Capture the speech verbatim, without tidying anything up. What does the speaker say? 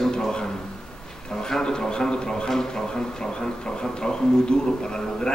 Trabajando, trabajando, trabajando, trabajando, trabajando, trabajando, trabajando, trabajo muy duro para lograr.